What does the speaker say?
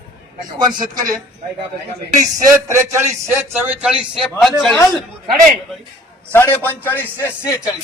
कोण शेतकरी आहे? 400, 4300, 4400, 45, 4550, 46.